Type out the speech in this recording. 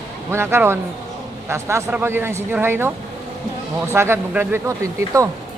Muna karon, taas-taas ra ba gyud ang senior high, no? Mo sagad mo graduate mo 22.